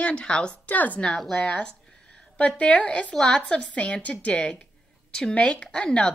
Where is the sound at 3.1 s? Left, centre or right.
Centre.